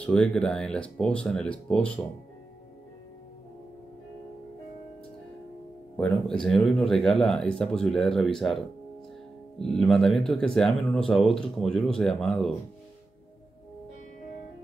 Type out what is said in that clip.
Suegra, en la esposa, en el esposo. Bueno, el Señor hoy nos regala esta posibilidad de revisar. El mandamiento es que se amen unos a otros como yo los he amado.